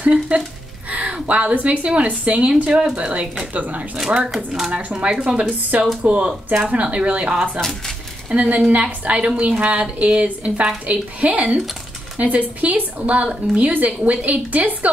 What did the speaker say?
Wow, this makes me want to sing into it, but like it doesn't actually work because it's not an actual microphone, but it's so cool. Definitely really awesome. And then the next item we have is, in fact, a pin. And it says, Peace, Love, Music with a disco